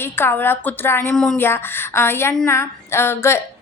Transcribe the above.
कावळा, कुत्रा आणि मुंग्या यांना.